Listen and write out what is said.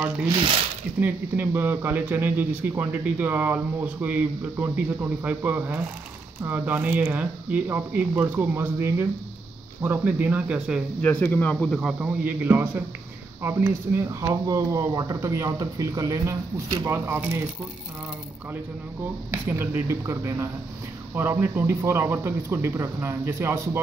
Daily इतने इतने काले चने जो जिसकी क्वांटिटी तो ऑलमोस्ट कोई 20 से 25 है दाने ये हैं, ये आप एक बर्ड्स को मस्त देंगे। और आपने देना कैसे है, जैसे कि मैं आपको दिखाता हूँ। ये गिलास है, आपने इसमें हाफ वाटर तक यहाँ तक फिल कर लेना है। उसके बाद आपने इसको काले चने को इसके अंदर डिप कर देना है और आपने 24 आवर तक इसको डिप रखना है। जैसे आज सुबह।